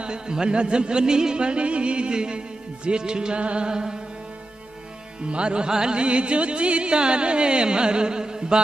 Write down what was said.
मन जंपनी पड़ी जेठुआ। मारो हाली जो चीता रे मारो।